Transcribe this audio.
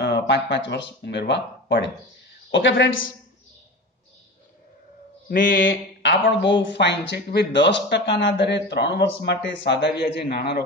5-5 વર્ષ ઉમેરવા પડે. ઓકે ફ્રેન્ડ્સ, ને આ પણ બહુ ફાઇન છે કે ભાઈ 10 ટકાના દરે 3 વર્ષ માટે સાદા વ્યાજે નાણાં.